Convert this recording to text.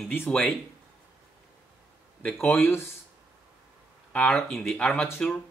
In this way, the coils are in the armature.